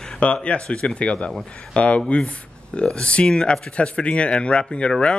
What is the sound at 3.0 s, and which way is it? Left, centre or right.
Speech, left.